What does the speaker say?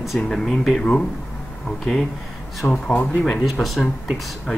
It's in the main bedroom. Okay, so probably when this person takes a